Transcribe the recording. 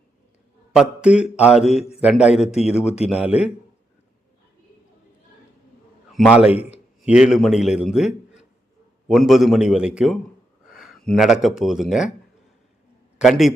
10/6/2024 மாலை 7 மணியிலிருந்து 9 மணி வரைக்கும் நடக்க போகுதுங்க. கண்டிப்பாக.